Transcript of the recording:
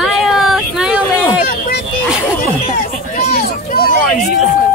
Smile, smile, babe. Jesus Christ.